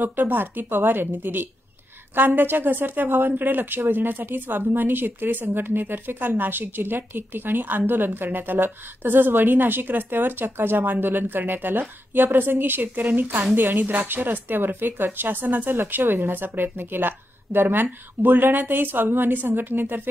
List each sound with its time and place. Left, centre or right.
0.0 s speech: right